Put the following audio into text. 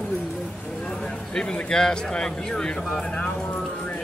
Even the gas tank is beautiful.